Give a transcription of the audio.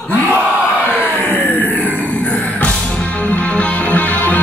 Mine!